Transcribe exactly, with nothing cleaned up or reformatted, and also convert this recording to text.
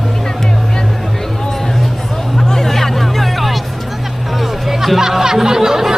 자, 그리고.